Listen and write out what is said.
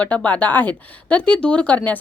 बाधा आहेत तर ती दूर करण्यासाठी.